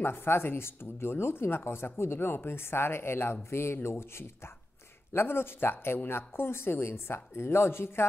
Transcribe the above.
Fase di studio, l'ultima cosa a cui dobbiamo pensare è la velocità. La velocità è una conseguenza logica.